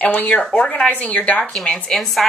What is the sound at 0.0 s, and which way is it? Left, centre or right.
A woman's voice, left.